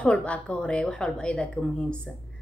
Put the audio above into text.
Wax walba aa ka horeeya, wax walba ayadaa ka muhiimsan.